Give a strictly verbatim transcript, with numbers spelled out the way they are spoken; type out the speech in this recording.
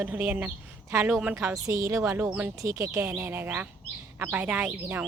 ทุเรียนนะถ้าลูกมันขาวสีหรือว่าลูกมันสีแก่ๆเนี่ยนะก็เอาไปได้พี่น้อง.